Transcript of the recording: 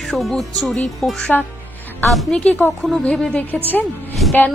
সবুজ চুড়ি, পোশাক। আপনি কি কখনো ভেবে দেখেছেন কেন?